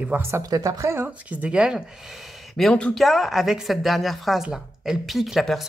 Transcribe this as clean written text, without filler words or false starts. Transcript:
voir ça peut-être après, hein, ce qui se dégage. Mais en tout cas, avec cette dernière phrase-là, elle pique la personne.